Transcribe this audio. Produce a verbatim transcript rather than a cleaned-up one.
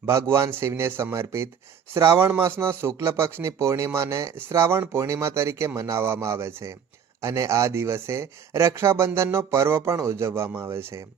ભગવાન શિવને સમર્પિત શ્રાવણ માસના શુક્લ પક્ષની પૂર્ણિમાને શ્રાવણ પૂર્ણિમા તરીકે મનાવવામાં આવે છે અને આ દિવસે રક્ષાબંધનનો પર્વ પણ ઉજવવામાં આવે છે.